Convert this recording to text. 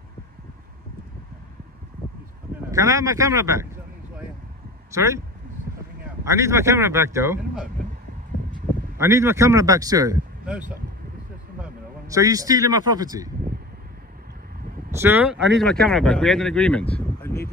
He's coming out. Can I have my camera back? He's on his way out. Sorry? He's coming out. I need my camera back though. In a moment. I need my camera back, sir. No, sir. Just a moment. I want So you're stealing my property? Sir, I need my camera back. We had an agreement. I need.